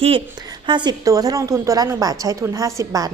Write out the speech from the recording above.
ที่ 50 ตัว ถ้าลงทุนตัวละ 1 บาทใช้ทุน 50 บาท